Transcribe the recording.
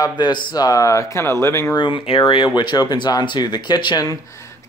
Have this kind of living room area which opens onto the kitchen.